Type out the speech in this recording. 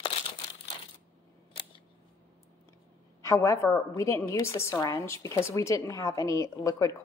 However, we didn't use the syringe because we didn't have any liquid.